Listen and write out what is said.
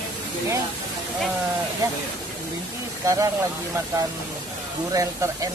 Oke, ya, Linci sekarang lagi makan durian terenak.